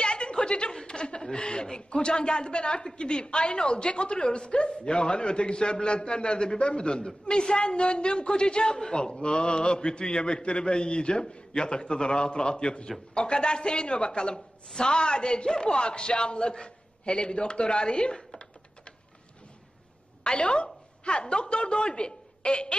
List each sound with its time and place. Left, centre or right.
0.0 s a sound: left
0.8 s a woman's voice: left
20.2 s a woman's voice: left